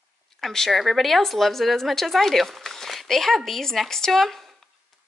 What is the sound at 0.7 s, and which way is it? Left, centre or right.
A woman's voice, centre.